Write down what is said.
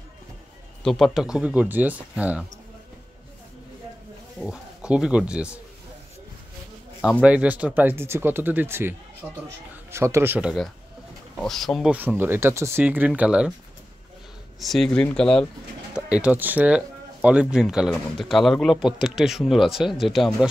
দোপাট্টা খুবই গর্জিয়াস। হ্যাঁ, ও খুবই গর্জিয়াস। আমরা এই ড্রেসটার প্রাইস দিচ্ছি কততে দিচ্ছি? 1700 টাকা। অসম্ভব সুন্দর। এটা হচ্ছে sea green colour, sea green colour. এটা হচ্ছে অলিভ গ্রিন কালারের মধ্যে। কালারগুলো প্রত্যেকটাই সুন্দর আছে, যেটা আমরা।